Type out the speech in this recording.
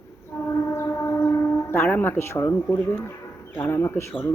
তারা মাকে স্মরণ করবেন, তারা মাকে স্মরণ।